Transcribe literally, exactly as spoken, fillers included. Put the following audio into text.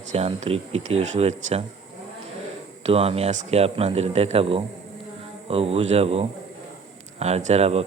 আন্তরিক প্রীতি ও শুভেচ্ছা। তো আমি আজকে আপনাদের দেখাবো ও বুঝাবো, আর যারা।